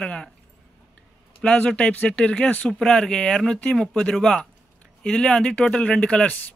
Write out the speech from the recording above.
Palazzo type set இருக்குது, சூப்பராக இருக்குது. 230 ரூபா. இதுலேயே வந்து டோட்டல் ரெண்டு கலர்ஸ்.